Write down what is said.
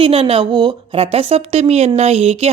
ದಿನ ನಾವು ರಥಸಪ್ತಮಿಯನ್ನು ಹೇಗೆ